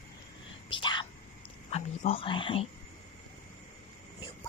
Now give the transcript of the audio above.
พี่ดำมามีบอกอะไรให้ มิว